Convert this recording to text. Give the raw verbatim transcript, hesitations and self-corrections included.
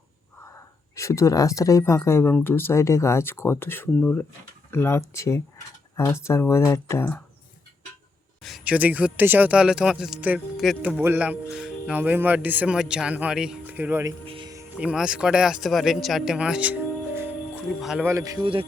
শুধু রাস্তাটাই ফাঁকা এবং দু সাইডে গাছ, কত সুন্দর লাগছে রাস্তার ওয়েদারটা। যদি ঘুরতে চাও তাহলে তোমাদেরকে তো বললাম, নভেম্বর, ডিসেম্বর, জানুয়ারি, ফেব্রুয়ারি এই মাস কটায় আসতে পারেন, চারটে মাস খুবই ভালো ভালো ভিউ।